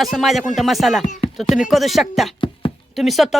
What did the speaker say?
असं माझ्या कोणता मसाला तर तुम्ही करू शकता. तुम्ही स्वतः.